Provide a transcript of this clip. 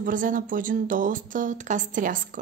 Изобразена по един доста така стряскащ.